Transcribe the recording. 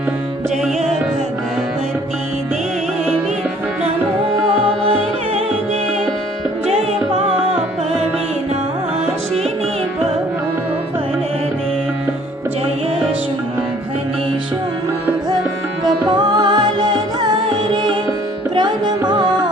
जय भगवती देवी नमो वरदे। जय पापविनाशिनि बहुफलदे। जय शुम्भ निशुम्भ कपालधरे। प्रणमा।